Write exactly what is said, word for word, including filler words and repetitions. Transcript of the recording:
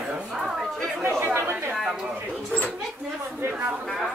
Ինչ ուզում եք ներսում։